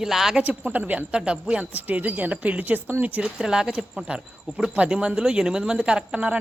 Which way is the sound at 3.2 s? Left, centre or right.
Centre.